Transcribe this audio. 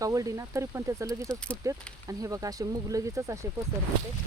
वळली ना तरी पण त्याचं लगेचच फुटते. आणि हे बघा, असे मूग लगेचच असे पसरते.